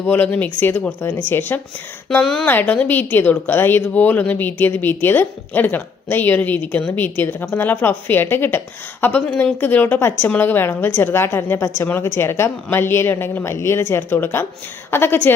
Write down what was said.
ഇതുപോലെ ഒന്ന് മിക്സ് ചെയ്ത് കൊടുത്തതിന് ശേഷം നന്നായിട്ടൊന്ന് ബീറ്റ് ചെയ്ത് കൊടുക്കുക. അതായത് ഇതുപോലൊന്ന് ബീറ്റ് ചെയ്ത് എടുക്കണം. ഈ ഒരു രീതിക്കൊന്ന് ബീറ്റ് ചെയ്തെടുക്കാം. അപ്പം നല്ല ഫ്ലഫി ആയിട്ട് കിട്ടും. അപ്പം നിങ്ങൾക്ക് ഇതിലോട്ട് പച്ചമുളക് വേണമെങ്കിൽ ചെറുതായിട്ട് അരിഞ്ഞ പച്ചമുളക് ചേർക്കാം. മല്ലിയില ഉണ്ടെങ്കിൽ മല്ലിയില ചേർത്ത് കൊടുക്കാം. അതൊക്കെ.